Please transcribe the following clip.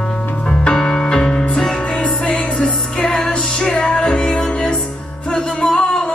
Take these things that scare the shit out of you and just put them all.